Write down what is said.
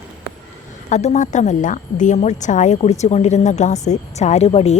അതുമാത്രമല്ല, ദിയമോൾ ചായ കുടിച്ചുകൊണ്ടിരുന്ന ഗ്ലാസ് ചാരുപടിയിൽ.